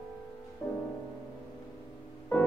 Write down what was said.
(no speech)